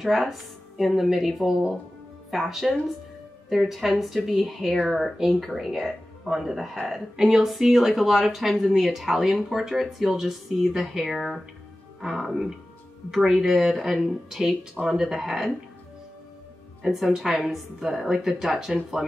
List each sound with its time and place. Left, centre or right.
0.0 s speech: centre
16.8 s speech: centre